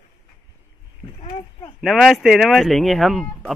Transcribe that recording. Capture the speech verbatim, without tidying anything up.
नमस्ते नमस्ते। लेंगे हम।